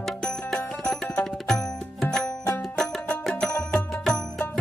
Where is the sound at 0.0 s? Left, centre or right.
Centre.